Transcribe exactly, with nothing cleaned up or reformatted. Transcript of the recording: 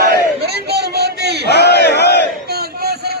Narendra Modi Bhajpa.